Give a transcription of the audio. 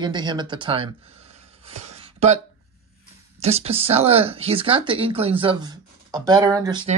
Into him at the time. But this Pacella, he's got the inklings of a better understanding.